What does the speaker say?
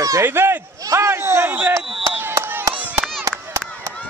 David! Hi, David!